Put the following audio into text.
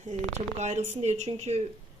Çabuk ayrılsın diye çünkü.